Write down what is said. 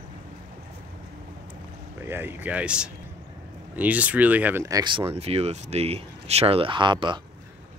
But yeah, you guys, and you just really have an excellent view of the Charlotte Harbor.